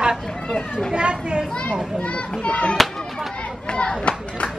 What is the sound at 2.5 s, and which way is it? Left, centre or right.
Speech, left.